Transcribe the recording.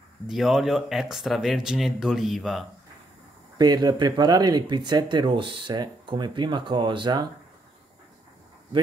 di olio extravergine d'oliva. Per preparare le pizzette rosse, come prima cosa,